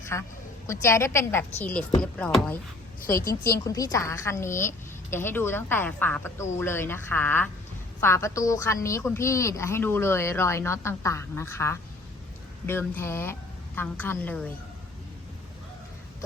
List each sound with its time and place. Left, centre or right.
0.0 s a woman's voice: centre
3.1 s a woman's voice: left
3.6 s a woman's voice: centre